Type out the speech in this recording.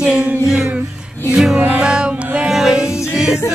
You my very.